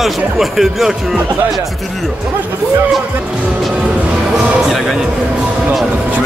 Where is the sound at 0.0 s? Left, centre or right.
Centre.